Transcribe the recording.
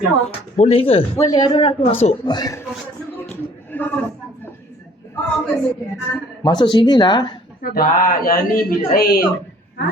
Boleh ke? Boleh, ada orang keluar. Masuk. Masuk sini lah. Tak, yang ni bilik lain.